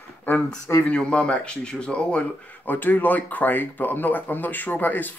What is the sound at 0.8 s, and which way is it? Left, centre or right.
Speech, centre.